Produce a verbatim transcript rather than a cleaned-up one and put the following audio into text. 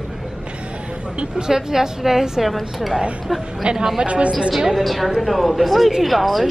Chips yesterday, sandwich today. And how much was this meal? forty-two dollars.